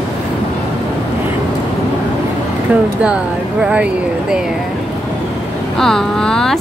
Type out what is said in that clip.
Cool dog, where are you? There. Aww.